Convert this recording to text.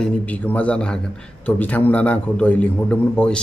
बिगोमा जानो हागोन। थ' बिथांमोनानो आंखौ दहाय लिंहरदोंमोन बाव।